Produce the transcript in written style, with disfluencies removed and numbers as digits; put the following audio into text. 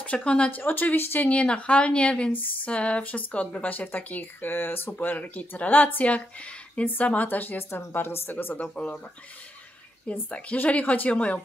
Przekonać, oczywiście nie nachalnie, więc wszystko odbywa się w takich super git relacjach, więc sama też jestem bardzo z tego zadowolona. Więc tak, jeżeli chodzi o moją